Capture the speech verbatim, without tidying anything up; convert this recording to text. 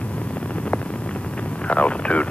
Altitude.